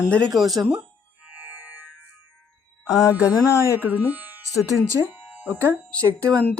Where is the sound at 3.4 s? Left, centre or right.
Left.